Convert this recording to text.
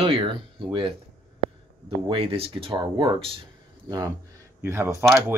Familiar with the way this guitar works, you have a 5-way.